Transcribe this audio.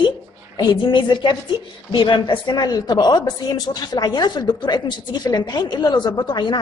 اهي دي ال nasal cavity بيبقى متقسمه لطبقات، بس هي مش واضحة في العينة، فالدكتور قالت مش هتيجي في الامتحان الا لو ظبطوا عينه.